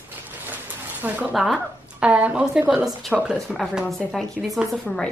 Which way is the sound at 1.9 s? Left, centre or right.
Centre.